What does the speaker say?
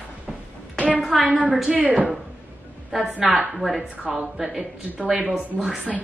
Anne Klein number 2. That's not what it's called, but the label looks like